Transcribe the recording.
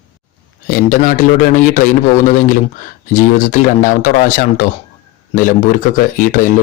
എന്റെ നാട്ടിലൂടെയാണ് ഈ ട്രെയിൻ പോകുന്നതെങ്കിലും ജീവിതത്തിൽ രണ്ടാമത്തെ പ്രാവശ്യമാണ് കേട്ടോ നിലമ്പൂർക്കൊക്കെ ഈ ട്രെയിനിൽ.